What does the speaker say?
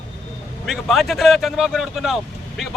మీకు బాధ్యత లేదా చంద్రబాబు గారు అడుగుతున్నాం. మీకు.